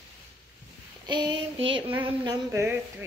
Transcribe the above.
And bedroom number 3.